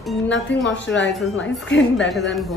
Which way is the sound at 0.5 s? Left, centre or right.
Left.